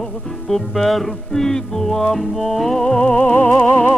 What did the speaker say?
tu pérfido amor.